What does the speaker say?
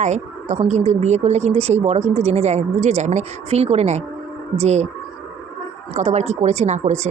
তখন কিন্তু বিয়ে করলে কিন্তু সেই বড় কিন্তু জেনে যায়, বুঝে যায়, মানে ফিল করে নেয় যে কতবার কি করেছে না করেছে।